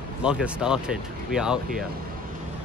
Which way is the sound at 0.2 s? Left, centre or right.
Centre.